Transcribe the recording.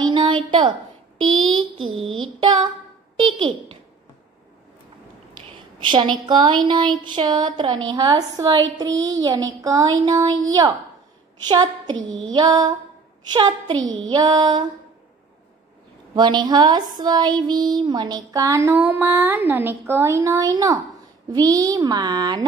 ન ટ, ticket, ticket. ક્ષને કઈ નય ક્ષ, ત્રને હસ્વય ત્રી, યને કઈ ન ય, ક્ષત્રિય, ક્ષત્રિય. વને હસ્વય વી, મને કાનો મા, નને કઈ નય ન, વિમાન.